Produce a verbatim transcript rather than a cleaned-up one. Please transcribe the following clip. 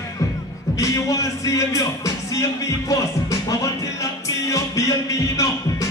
Me want save you, save me first. Poverty lock me up, bail me now.